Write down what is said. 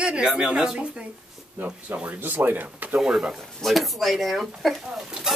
You got me on this one? No, it's not working. Just lay down. Don't worry about that. Lay down. Just lay down.